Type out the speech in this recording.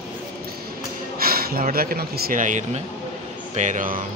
La verdad que no quisiera irme, pero.